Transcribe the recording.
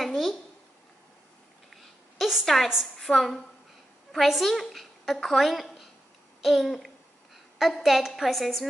It starts from placing a coin in a dead person's.